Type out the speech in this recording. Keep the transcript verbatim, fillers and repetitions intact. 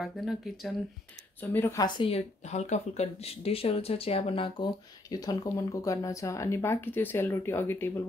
राख्दैन kitchen. सो मेरो खासै यो हल्का फुल्का डिसहरू छ, चिया बनाएको, यो थन्को मनको गर्न छ, अनि बाँकी त्यो सेलरोटी अघि टेबल।